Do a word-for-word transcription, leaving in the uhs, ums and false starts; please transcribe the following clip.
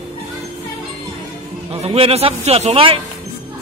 Thằng Nguyên nó sắp trượt xuống đấy.